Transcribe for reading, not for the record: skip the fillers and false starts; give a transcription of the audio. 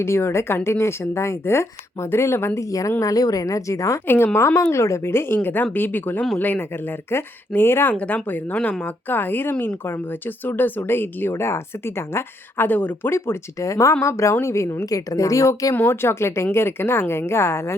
வீடியோட கண்டினியூஷன் தான் இது. மதுரையில் வந்து இறங்குனாலே ஒரு எனர்ஜி தான். எங்கள் மாமாங்களோட வீடு இங்கே தான், பிபிகுளம் முல்லை நகரில் இருக்குது. நேராக அங்கே தான் போயிருந்தோம். நம்ம அக்கா ஐர மீன் குழம்பு வச்சு சுட சுட இட்லியோட அசத்திட்டாங்க. அதை ஒரு புடி பிடிச்சிட்டு மாமா ப்ரௌனி வேணும்னு கேட்டிருந்தாங்க. சரி ஓகே, மோர் சாக்லேட் எங்கே இருக்குன்னு அங்கே எங்கே.